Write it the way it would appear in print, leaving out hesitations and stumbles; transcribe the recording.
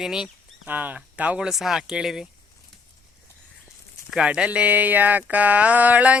ತಾವುಗಳು ಸಹ ಕೇಳಿರಿ. ಕಡಲೆಯ ಕಾಳ.